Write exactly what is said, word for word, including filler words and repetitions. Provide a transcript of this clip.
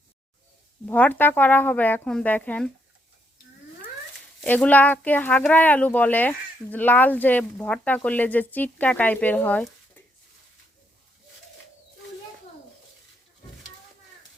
ভর্তা করা হবে এখন দেখেন। এগুলাকে হাগরায় আলু বলে, লাল যে ভর্তা করলে যে চিটকা টাইপের হয়।